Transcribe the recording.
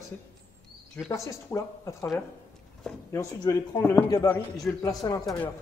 Je vais percer ce trou-là à travers. Et ensuite, je vais aller prendre le même gabarit et je vais le placer à l'intérieur.